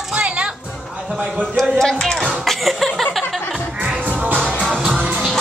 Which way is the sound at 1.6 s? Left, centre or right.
Centre.